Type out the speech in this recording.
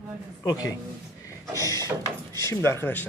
Okey. Şimdi arkadaşlar.